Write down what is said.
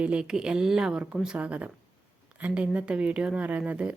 ലേക്ക് എല്ലാവർക്കും സ്വാഗതം. എന്റെ ഇന്നത്തെ വീഡിയോ എന്ന് പറയുന്നത്